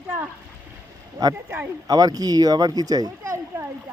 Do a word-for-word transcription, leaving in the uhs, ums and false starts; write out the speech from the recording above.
আর আবার কি, আবার কি চাই?